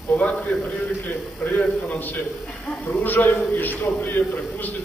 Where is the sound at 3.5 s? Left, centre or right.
Left.